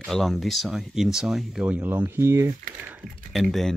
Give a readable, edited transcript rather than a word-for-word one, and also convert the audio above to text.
Along this side, inside, going along here, and then.